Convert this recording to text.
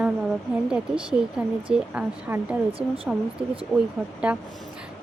আমার বাবা ফ্যান রাখে, সেইখানে যে শানটা রয়েছে এবং সমস্ত কিছু ওই ঘরটা।